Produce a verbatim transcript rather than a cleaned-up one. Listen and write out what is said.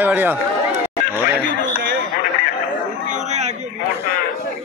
बढ़िया।